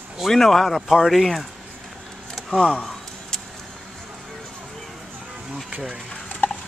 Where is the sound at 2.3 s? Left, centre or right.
Centre.